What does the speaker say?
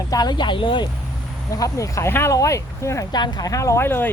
จานแล้วใหญ่เลย นะครับนี่ขาย 500เครื่องถังจานขาย 500 เลย